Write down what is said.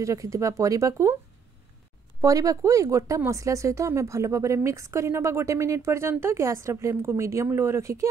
ରଖିଥିବା ପରିବାକୁ ଏ ଗୋଟା ମସଲା ସହିତ ଆମେ ଭଲ ଭାବରେ ମିକ୍ସ କରିନେବା ଗୋଟେ ମିନିଟ୍ ପର୍ଯ୍ୟନ୍ତ, ଗ୍ୟାସ୍ର ଫ୍ଲେମ୍କୁ ମିଡ଼ିୟମ୍ ଲୋ ରଖିକି।